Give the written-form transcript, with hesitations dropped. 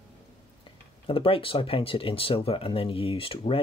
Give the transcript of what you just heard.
Now the brakes I painted in silver and then used red.